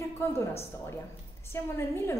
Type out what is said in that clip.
Racconto una storia. Siamo nel